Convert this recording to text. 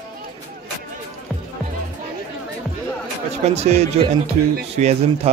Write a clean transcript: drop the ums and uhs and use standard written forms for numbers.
बचपन से जो एंथुसियाज्म था।